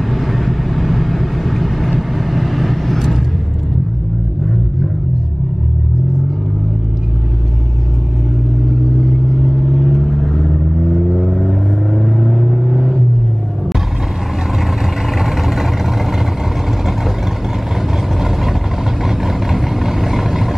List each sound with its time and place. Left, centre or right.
0.1 s vehicle: centre
9.0 s vehicle: centre
10.0 s vehicle: centre
15.1 s vehicle: centre
19.0 s vehicle: centre